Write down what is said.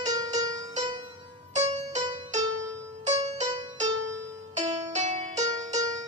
(no speech)